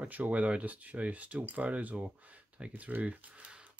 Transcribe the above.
Not sure whether I just show you still photos or take you through.